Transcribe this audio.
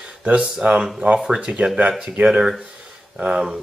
This offer to get back together.